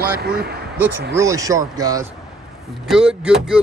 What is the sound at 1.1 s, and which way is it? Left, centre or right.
Speech, centre.